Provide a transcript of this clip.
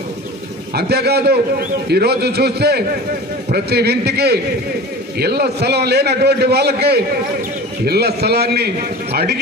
అంతేకాదు, ఈరోజు చూస్తే ప్రతి ఇంటికి ఇళ్ల స్థలం లేనటువంటి వాళ్ళకి ఇళ్ల స్థలాన్ని అడిగి.